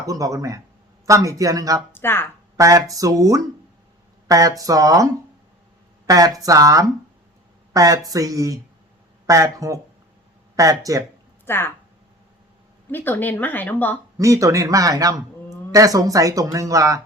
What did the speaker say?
คุณพ่อคุณแม่ ฟังอีกเทื่อหนึงครับ จ้ะ 80 82 83 84 86 87 จ้ะมีตัวเน้นมาให้น้ำบ่ มีตัวเน้นมาให้นำแต่สงสัยตรงหนึ่งว่า